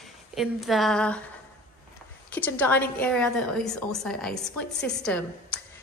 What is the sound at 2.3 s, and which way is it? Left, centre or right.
A woman's voice, centre.